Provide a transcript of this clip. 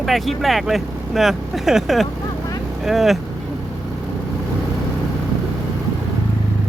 แต่คลิปแรกเลยนะ เออ